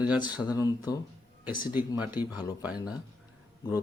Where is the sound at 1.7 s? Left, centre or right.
Centre.